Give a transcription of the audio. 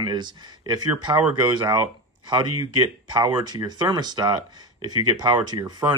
Is if your power goes out, how do you get power to your thermostat if you get power to your furnace?